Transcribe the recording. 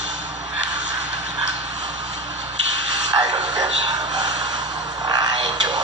I look this. I do.